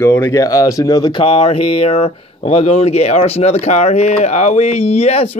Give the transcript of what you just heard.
Going to get us another car here. We're going to get us another car here, are we? Yes,